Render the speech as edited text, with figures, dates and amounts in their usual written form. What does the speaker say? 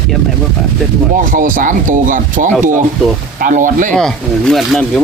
เขียนให้บ่พลาดเจ็ดงวด บ่เข้าสามตัวกับสองตัว เข้าสองตัว ตลอดเลย เออ งวดนั้นก็